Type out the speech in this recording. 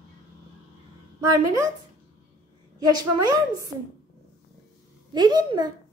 Marmelat, yaş mama yer misin? Vereyim mi?